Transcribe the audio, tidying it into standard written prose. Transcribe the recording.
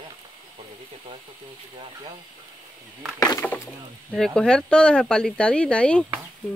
Porque vi que todo esto tiene que quedar aseado. Recoger toda esa palitadita ahí.